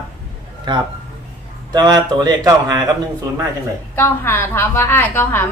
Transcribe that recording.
ครับ แต่ว่าตัวเลข95กับ10มาจังได 95ถามว่าอ้าย95